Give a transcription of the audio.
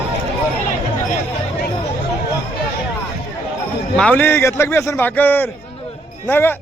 माऊली, घेतलं का बेसन भाकर? नाही का?